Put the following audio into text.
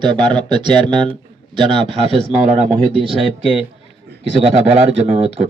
ভারপ্রাপ্ত চেয়ারম্যান জনাব হাফেজ মাওলানা মহিউদ্দিন সাহেবকে কিছু কথা বলার জন্য অনুরোধ করছি।